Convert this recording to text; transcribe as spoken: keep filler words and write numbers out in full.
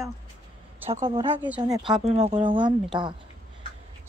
작업을 하기 전에 밥을 먹으려고 합니다.